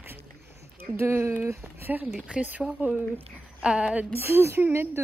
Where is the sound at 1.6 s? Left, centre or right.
Right.